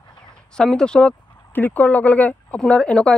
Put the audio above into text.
Submit অপশ্যনত click কৰাৰ লগে লগে আপোনাৰ এনেকুৱা।